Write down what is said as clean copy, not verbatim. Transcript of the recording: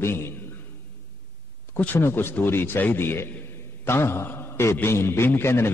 بین، کچھ نہ کچھ دوری چاہیدی ہے۔ تاں ایہہ بین، بین کہندے نیں۔